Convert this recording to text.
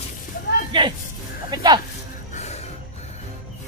Sige! Kapit ka!